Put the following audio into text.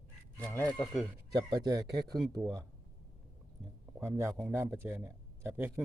อย่างแรกก็คือจับประแจแค่ครึ่งตัว ความยาวของด้ามประแจเนี่ยจับแค่ครึ่ง